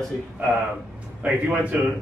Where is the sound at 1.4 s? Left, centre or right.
Right.